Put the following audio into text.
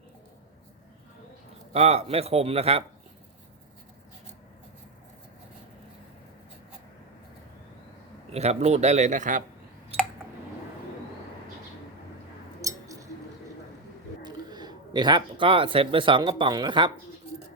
ก็ไม่คมนะครับ นี่ครับรูดได้เลยนะครับ นี่ครับ ก็เสร็จไป2กระป๋องนะครับ